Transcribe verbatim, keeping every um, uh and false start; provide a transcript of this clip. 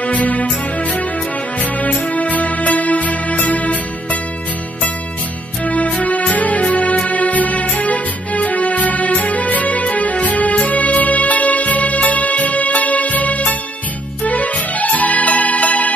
(no speech)